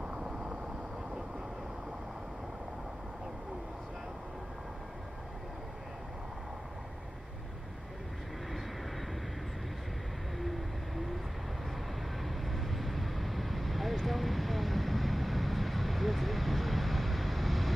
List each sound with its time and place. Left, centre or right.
0.0 s vehicle: right
10.4 s vehicle: centre
12.2 s vehicle: centre